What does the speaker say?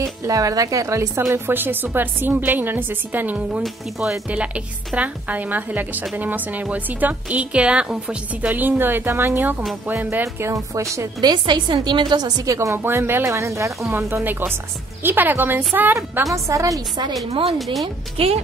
La verdad que realizarle el fuelle es súper simple y no necesita ningún tipo de tela extra, además de la que ya tenemos en el bolsito. Y queda un fuellecito lindo de tamaño, como pueden ver queda un fuelle de 6 centímetros, así que como pueden ver le van a entrar un montón de cosas. Y para comenzar vamos a realizar el molde, que